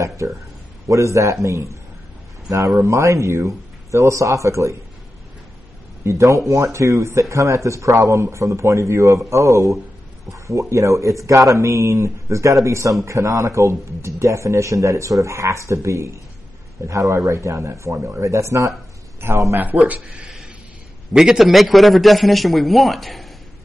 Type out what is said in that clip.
Vector. What does that mean? Now I remind you, philosophically, you don't want to come at this problem from the point of view of, oh, you know, it's got to mean, there's got to be some canonical definition that it sort of has to be. And how do I write down that formula, right? That's not how math works. We get to make whatever definition we want.